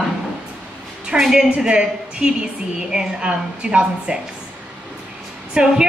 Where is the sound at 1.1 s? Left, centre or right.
Centre.